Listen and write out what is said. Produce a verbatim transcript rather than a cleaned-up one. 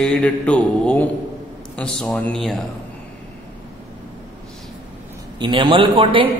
To Sonia. Enamel coating.